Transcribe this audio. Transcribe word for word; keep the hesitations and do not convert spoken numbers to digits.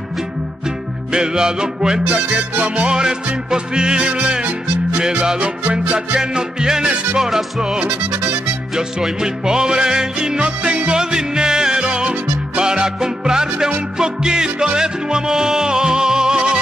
Me he dado cuenta que tu amor es imposible, me he dado cuenta que no tienes corazón. Yo soy muy pobre y no tengo dinero para comprarte un poquito de tu amor.